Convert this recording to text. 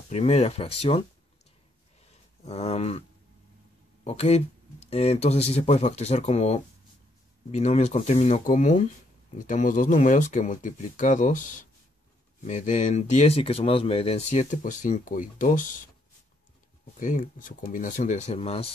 Primera fracción. Ok, entonces sí se puede factorizar como binomios con término común. Necesitamos dos números que multiplicados me den 10 y que sumados me den 7, pues 5 y 2. Ok, su combinación debe ser más.